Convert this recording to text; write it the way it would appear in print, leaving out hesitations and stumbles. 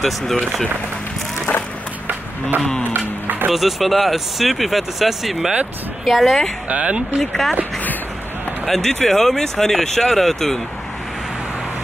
Tussendoortje. Het was dus vandaag een super vette sessie met Jelle. En Luca. En die twee homies gaan hier een shout-out doen.